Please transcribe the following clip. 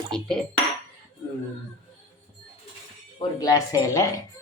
ஊற்றிட்டு ஒரு கிளாஸ் இலை.